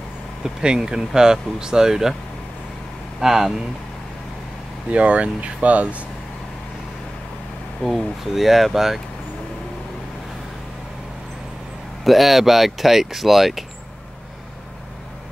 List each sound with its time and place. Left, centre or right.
0.4 s speech: centre
3.2 s speech: centre
4.9 s speech: right
7.8 s speech: centre
12.0 s speech: centre